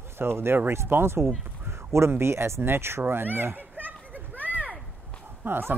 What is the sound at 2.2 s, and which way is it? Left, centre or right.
Speech, right.